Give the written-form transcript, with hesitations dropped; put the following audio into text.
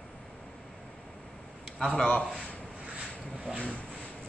拿出来啊！这个短。